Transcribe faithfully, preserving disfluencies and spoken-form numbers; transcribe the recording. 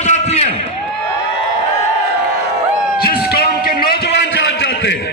जाती है, जिस कौम के नौजवान जाग जाते हैं।